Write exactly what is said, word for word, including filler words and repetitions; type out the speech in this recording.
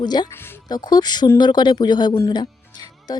পূজা। তো খুব সুন্দর করে পুজো হয় বন্ধুরা। তো।